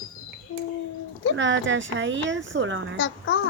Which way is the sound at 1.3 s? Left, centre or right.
Right.